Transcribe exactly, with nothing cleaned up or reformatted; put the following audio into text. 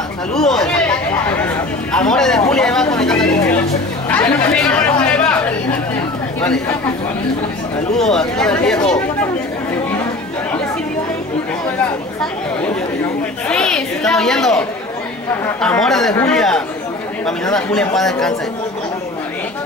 Saludos. Amores de Julia, va con mi tata Julia. Vale. Saludos a todo el viejo. Sí, ¿Están oyendo? Amores de Julia. Para mi nana Julia en paz descanse.